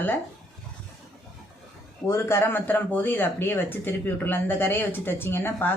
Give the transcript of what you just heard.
ஒரு கரை மாத்திரம் போது இதை அப்படியே வச்சு திருப்பி விட்டுறலாம். இந்த கரையை வச்சு தைச்சிங்கன்னா.